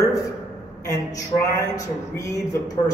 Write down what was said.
And try to read the person.